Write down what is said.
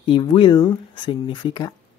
Y will significa